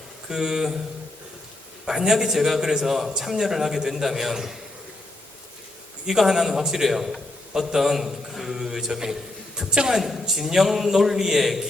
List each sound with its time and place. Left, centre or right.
0.3 s a man's voice: centre
1.9 s a man's voice: centre
6.1 s a man's voice: centre
10.0 s a man's voice: centre